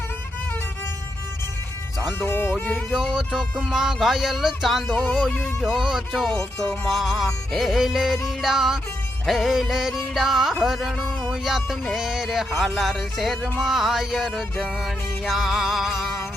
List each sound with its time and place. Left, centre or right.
2.1 s speech: left
2.9 s music: centre